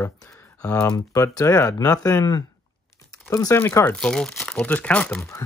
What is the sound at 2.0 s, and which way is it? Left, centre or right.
Speech, left.